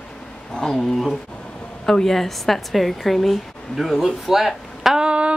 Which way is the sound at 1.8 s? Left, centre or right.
Centre.